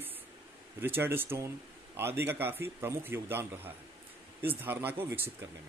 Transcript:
Richard stone आदि का काफी प्रमुख योगदान रहा है इस धारणा को विकसित करने में।